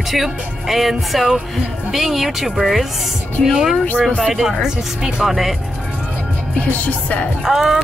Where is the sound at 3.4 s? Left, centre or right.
Left.